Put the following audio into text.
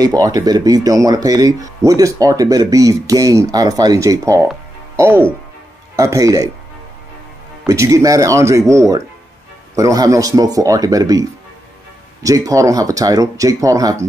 But Artur Beterbiev don't want a payday. What does Artur Beterbiev gain out of fighting Jake Paul? Oh, a payday. But you get mad at Andre Ward, but don't have no smoke for Artur Beterbiev. Jake Paul don't have a title. Jake Paul don't have